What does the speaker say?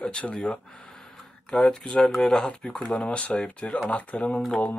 Açılıyor. Gayet güzel ve rahat bir kullanıma sahiptir. Anahtarının da olması